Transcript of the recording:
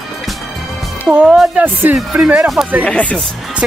Foda-se! Primeiro a fazer isso.